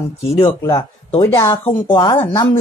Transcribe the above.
Chỉ được là tối đa không quá là 5.